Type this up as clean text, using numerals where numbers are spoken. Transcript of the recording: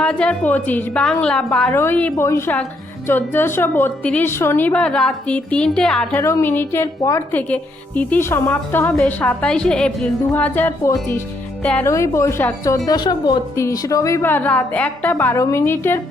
2025 বাংলা 12ই বৈশাখ 1432 শনিবার রাত্রি 3টে 18 মিনিটের পর থেকে তিথি সমাপ্ত হবে 27শে এপ্রিল 2025 13ই বৈশাখ 1432 রবিবার রাত 1টা 12 মিনিটের।